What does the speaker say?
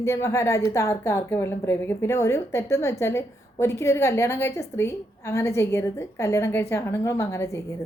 Indian മഹാരാജ്യത്ത് ആർക്ക് ആർക്ക് വേണമെങ്കിലും പ്രേമിക്കും. പിന്നെ ഒരു തെറ്റെന്ന് വെച്ചാൽ ഒരിക്കലും ഒരു കല്യാണം കഴിച്ച സ്ത്രീ അങ്ങനെ ചെയ്യരുത്, കല്യാണം കഴിച്ച ആണുങ്ങളും അങ്ങനെ ചെയ്യരുത്.